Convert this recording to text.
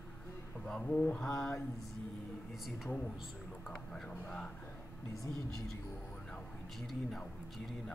Vavo ha izi ntrongo zo ilo kamba shamba de zihijiriwo na uhijiri na uhijiri na.